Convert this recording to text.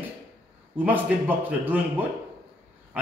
We must get back to the drawing board.